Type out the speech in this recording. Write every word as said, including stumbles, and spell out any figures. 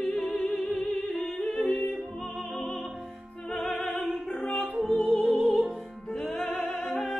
Tempra tu.